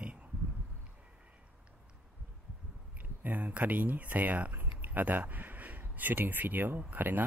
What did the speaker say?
Kali ini saya ada shooting video karena.